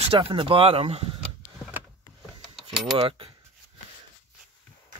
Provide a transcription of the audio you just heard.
Stuff in the bottom, if you look.